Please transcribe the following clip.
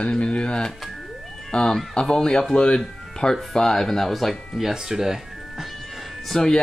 I didn't mean to do that. I've only uploaded part 5, and that was like yesterday.